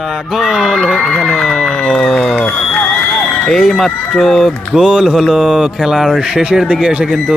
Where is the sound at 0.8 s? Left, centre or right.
Centre.